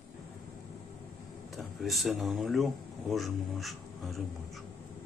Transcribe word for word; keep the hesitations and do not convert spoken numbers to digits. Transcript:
Так, весы на нулю, ложимо наш грибочок.